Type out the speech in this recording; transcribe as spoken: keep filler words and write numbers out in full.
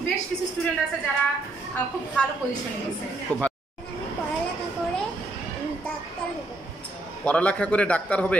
বেশ কিছু স্টুডেন্ট আছে যারা খুব ভালো পজিশনে গেছে। খুব ভালো। আমি পড়ালেখা করে ডাক্তার হব। পড়ালেখা করে ডাক্তার হবে।